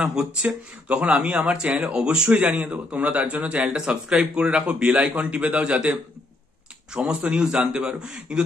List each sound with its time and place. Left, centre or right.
0.0 s speech: centre
7.0 s speech: right